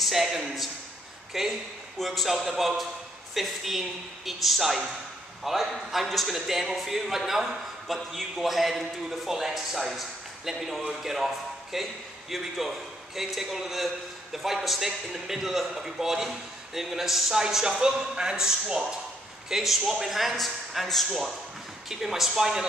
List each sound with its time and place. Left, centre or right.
0.0 s a man's voice: centre